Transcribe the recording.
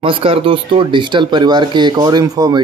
नमस्कार दोस्तों, डिजिटल परिवार के एक और।